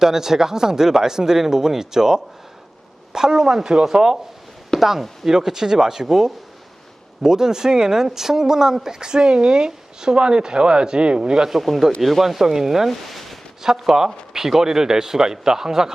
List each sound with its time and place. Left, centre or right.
0.0 s speech: centre
4.8 s speech: centre; by 11.4 s right
11.9 s speech: centre
12.9 s a sound: centre
13.6 s speech: centre